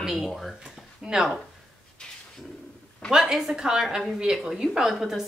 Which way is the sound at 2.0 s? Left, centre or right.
Centre.